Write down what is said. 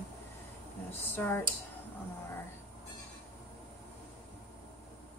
I'm going to start on our